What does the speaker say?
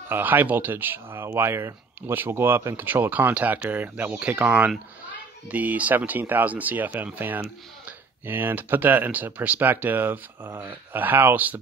A high voltage wire, which will go up and control a contactor that will kick on the 17,000 CFM fan. And to put that into perspective, a house, the